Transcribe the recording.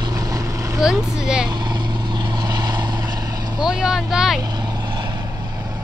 轮子哎，我有安。